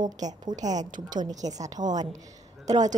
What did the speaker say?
แก่ผู้แทนชุมชนในเขตสาทรตลอดจน